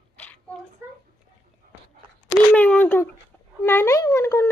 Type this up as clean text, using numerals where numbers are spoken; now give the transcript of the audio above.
Me might want to go night night. Want to go?